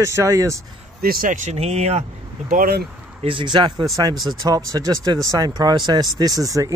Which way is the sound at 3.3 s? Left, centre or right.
Right.